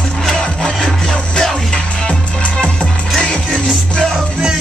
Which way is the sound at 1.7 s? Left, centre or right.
Left.